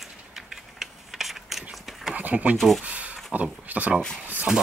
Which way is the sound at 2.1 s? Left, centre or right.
Right.